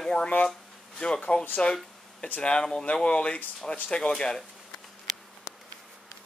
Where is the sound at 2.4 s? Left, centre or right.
Left.